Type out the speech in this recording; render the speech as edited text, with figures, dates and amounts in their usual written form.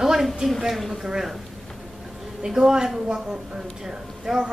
I want to take a better look around. Then go have a walk around town. There are.